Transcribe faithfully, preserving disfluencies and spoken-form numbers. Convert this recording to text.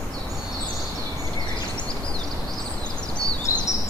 (no speech)